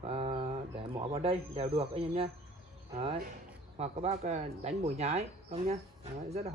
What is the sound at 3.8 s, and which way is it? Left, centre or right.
Speech, right.